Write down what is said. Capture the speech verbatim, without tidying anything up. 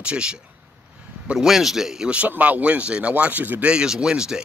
Tisha. But Wednesday, it was something about Wednesday. Now watch this. Today is Wednesday.